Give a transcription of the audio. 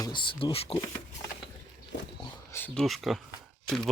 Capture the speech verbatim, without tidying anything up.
Сідушку. Сідушка під.